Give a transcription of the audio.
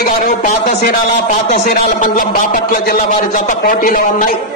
గారు పాతచీరాల మండలం బాపట్ల జిల్లా వారి జత పోటీలో ఉన్నాయి.